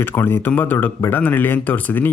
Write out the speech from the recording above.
ಇಟ್ಕೊಂಡಿದ್ದೀನಿ. ತುಂಬ ದೊಡ್ಡಕ್ಕೆ ಬೇಡ, ನಾನು ಇಲ್ಲಿ ಏನು ತೋರಿಸಿದ್ದೀನಿ.